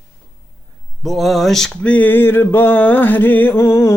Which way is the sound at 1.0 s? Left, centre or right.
Centre.